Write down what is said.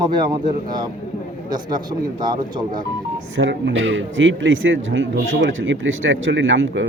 হবে আমাদের ডিস্ট্রাকশন কিন্তু আরও চলবে আগামী দিনে। স্যার, মানে যেই প্লেসে ধ্বংস করেছেন, এই প্লেসটা অ্যাকচুয়ালি নাম?